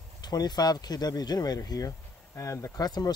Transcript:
25 kW generator here, and the customer